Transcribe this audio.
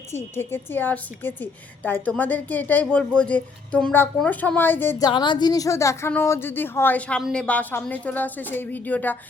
ঠেকেছি আর শিখেছি। তাই তোমাদেরকে এটাই বলবো যে তোমরা কোনো সময় যে জানা জিনিসও দেখানো যদি হয় সামনে বা সামনে চলে আসে সেই ভিডিওটা।